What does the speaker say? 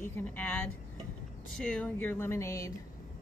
You can add to your lemonade.